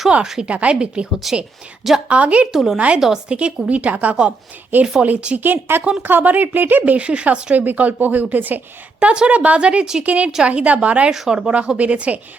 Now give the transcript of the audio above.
80 টাকায় বিক্রি হচ্ছে, যা আগের তুলনায় 10 থেকে 20 টাকা কম। এর ফলে চিকেন এখন খাবারের প্লেটে বেশি সাশ্রয়ী বিকল্প হয়ে উঠেছে। তাছাড়া বাজারে চিকেনের চাহিদা বাড়ায় সরবরাহ বেড়েছে।